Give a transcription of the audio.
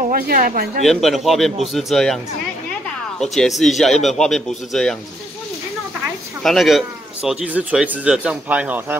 我弯下来把你这样。原本的画面不是这样子。你还打？我解释一下，原本画面不是这样子。是说你先让我打一场。他那个手机是垂直的，这样拍哈，它。